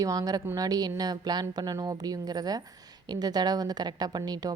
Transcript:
வாங்குறதுக்கு முன்னாடி என்ன பிளான் பண்ணணும் அப்படிங்கிறத இந்த தடவை வந்து கரெக்டாக பண்ணிட்டோம்.